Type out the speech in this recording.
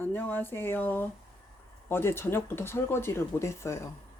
안녕하세요. 어제 저녁부터 설거지를 못했어요.